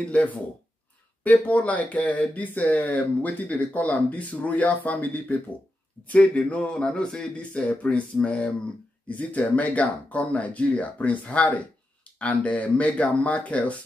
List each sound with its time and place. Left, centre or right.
0.0 s speech: left